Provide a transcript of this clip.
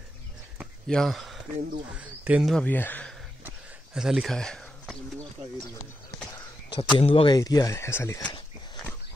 यहाँ तेंदुआ भी है ऐसा लिखा है। अच्छा, तेंदुआ का एरिया है ऐसा लिखा है।